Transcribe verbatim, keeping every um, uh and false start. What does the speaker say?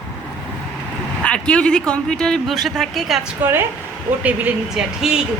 আর কেউ যদি কম্পিউটারে বসে থাকে, কাজ করে, ও টেবিলের নিচে, ঠিক।